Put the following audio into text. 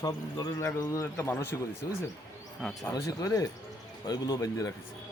সব ধরেন একজন একটা মানসিক করেছে, বুঝছেন? আচ্ছা। মানসিক করে ওইগুলো বেঁধে রাখিছে।